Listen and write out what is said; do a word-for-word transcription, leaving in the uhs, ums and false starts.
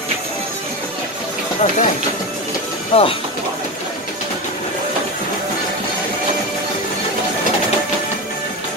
Oh, thanks. Oh.